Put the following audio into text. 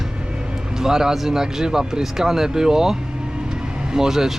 Dwa razy na grzyba pryskane było. Może